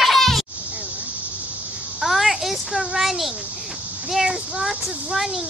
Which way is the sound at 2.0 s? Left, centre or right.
Centre.